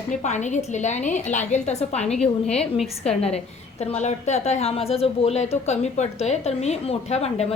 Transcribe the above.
मी पाणी घेतलेलं आहे आणि लागेल तसं पाणी घेऊन हे मिक्स करणार आहे. तर मला वाटतं आता हा माझा जो बोल आहे तो कमी पडतो आहे, तर मी मोठ्या भांड्यामध्ये.